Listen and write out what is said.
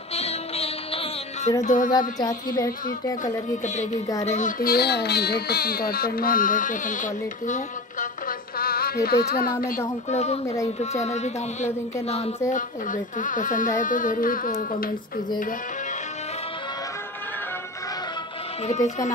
सिर्फ 2050 की बेडशीट है, कलर की कपड़े की गारंटी है, 100% कॉटन है, 100% क्वालिटी है। मेरे पेज का नाम है the home clothing, मेरा यूट्यूब चैनल भी the home clothing के नाम से है। बेडशीट पसंद आए तो ज़रूर कमेंट्स कीजिएगा। मेरे पेज का नाम।